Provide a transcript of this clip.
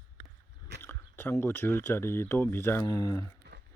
창고 지을 자리도 미장.